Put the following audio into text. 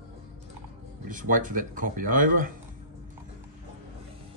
We'll just wait for that to copy over.